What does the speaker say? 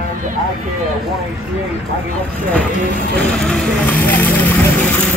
And IK 188, Maggie Webster in.